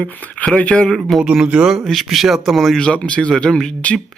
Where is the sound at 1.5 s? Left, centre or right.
Right.